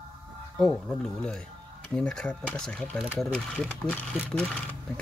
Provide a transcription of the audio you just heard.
โอ้รถหรูเลย นี่นะครับ แล้วก็ใส่เข้าไปแล้วก็รูดปึ๊ดปึ๊ดปึ๊ดปึ๊ดเป็น